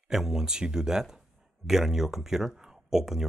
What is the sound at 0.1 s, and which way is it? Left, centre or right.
Speech, centre.